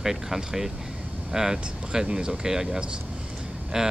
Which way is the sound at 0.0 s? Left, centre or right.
Centre.